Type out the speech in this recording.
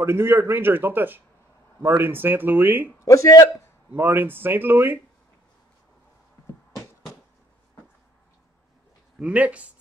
For the New York Rangers, don't touch. Martin St. Louis. Oh shit! Martin St. Louis. Next.